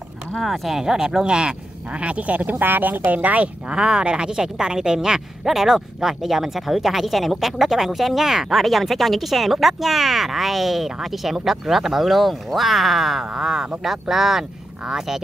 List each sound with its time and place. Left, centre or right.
0.4 s speech: centre
2.0 s speech: right
2.6 s speech: right
3.1 s speech: right
3.7 s a woman's voice: right; by 13.2 s centre
13.2 s speech: centre